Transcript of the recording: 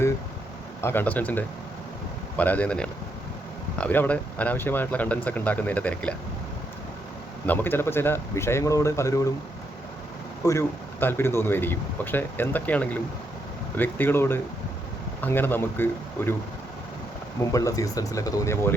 ആ കണ്ടസ്റ്റൻസിന്റെ പരാജയം തന്നെയാണ്. അവരവിടെ അനാവശ്യമായിട്ടുള്ള കണ്ടൻസൊക്കെ ഉണ്ടാക്കുന്നതിന്റെ തിരക്കിലാണ്. നമുക്ക് ചിലപ്പോൾ ചില വിഷയങ്ങളോട് പലരോടും ഒരു താല്പര്യം തോന്നുമായിരിക്കും. പക്ഷേ എന്തൊക്കെയാണെങ്കിലും വ്യക്തികളോട് അങ്ങനെ നമുക്ക് ഒരു മുമ്പുള്ള സീസൺസിലൊക്കെ തോന്നിയ പോലെ.